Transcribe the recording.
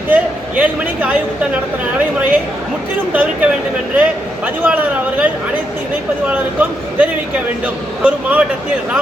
7 மணிக்கு ஆய்வு கூட்டம் நடத்துகிற நடைமுறையை முற்றிலும் தவிர்க்க வேண்டும் என்று பதிவாளர் அவர்கள் அனைத்து இணைப்பதிவாளருக்கும் தெரிவிக்க வேண்டும். ஒரு மாவட்டத்தில்.